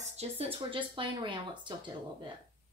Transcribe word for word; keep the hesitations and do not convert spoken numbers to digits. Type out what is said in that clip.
Just since we're just playing around, let's tilt it a little bit.